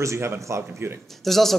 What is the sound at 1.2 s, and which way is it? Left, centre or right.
Speech, centre.